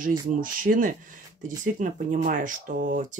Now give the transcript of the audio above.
Жизнь мужчины, ты действительно понимаешь, что